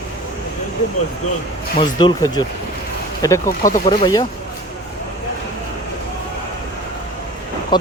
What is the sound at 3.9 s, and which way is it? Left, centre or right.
Speech, centre.